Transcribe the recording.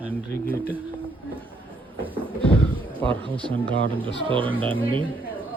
Entry gate, Park House and Garden Restaurant and Meal.